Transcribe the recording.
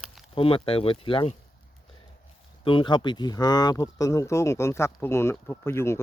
ผมมาเติมไว้ทีหลัง ต้นเข้าปีที่5พวกต้นสูงๆต้นสักพวกนู้นพวกพยุง